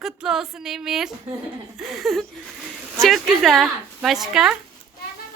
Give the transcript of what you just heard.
Kutlu olsun Emir. Çok güzel. Başka?